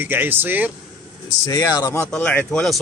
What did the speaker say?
قاعد يصير. السيارة ما طلعت ولا.